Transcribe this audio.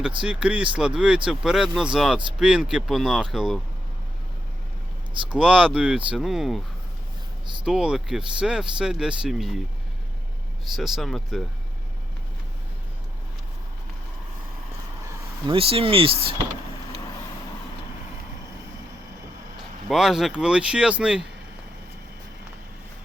Ці крісла двигаються вперед-назад, спинки по нахилу. Складуються, ну, столики, все, все для сім'ї. Все саме те. Ну і сім місць. Багажник величезний.